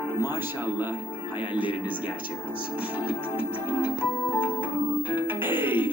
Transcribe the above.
Marshall'la hayalleriniz gerçek olsun. Ey.